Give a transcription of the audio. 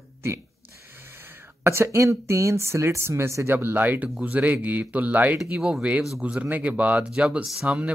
तीन। अच्छा, इन तीन स्लिट्स में से जब लाइट गुजरेगी तो लाइट की वो वेव्स गुजरने के बाद जब सामने